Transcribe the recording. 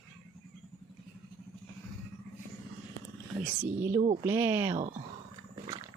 ข้อยสีลูกแล้ว